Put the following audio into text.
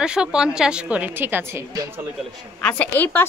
1250 করে, ঠিক আছে। আচ্ছা, এই পাশ।